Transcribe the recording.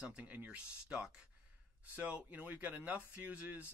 Something and you're stuck. So, you know, we've got enough fuses.